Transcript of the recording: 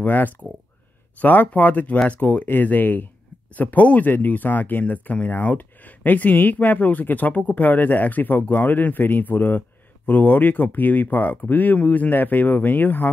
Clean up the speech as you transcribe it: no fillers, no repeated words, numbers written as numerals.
Rascal. Sonic Project Rascal is a supposed new Sonic game that's coming out. Makes a unique map that looks like a tropical paradise that actually felt grounded and fitting for the world of completely removes in that favor of any.